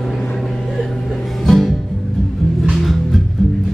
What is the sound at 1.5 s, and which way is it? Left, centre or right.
Music, centre.